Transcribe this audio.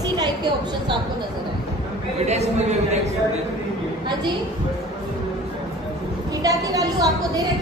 इसी टाइप के ऑप्शंस आपको नजर आए। हाँ जी, थीटा की वैल्यू आपको दे रखी।